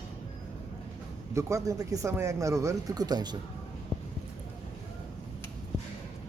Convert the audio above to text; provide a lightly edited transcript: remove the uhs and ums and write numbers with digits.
Dokładnie takie same jak na rower, tylko tańsze.